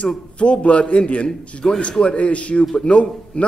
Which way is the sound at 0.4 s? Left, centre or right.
Left.